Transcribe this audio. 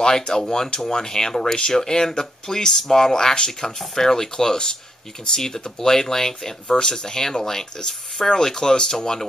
Liked a 1-to-1 handle ratio, and the police model actually comes fairly close. You can see that the blade length versus the handle length is fairly close to 1-to-1.